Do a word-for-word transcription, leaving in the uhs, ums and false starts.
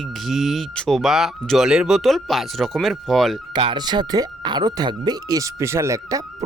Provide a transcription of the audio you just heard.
ঘি, ছোবা, জলের বোতল, পাঁচ রকমের ফল, তার সাথে আরও থাকবে স্পেশাল একটা।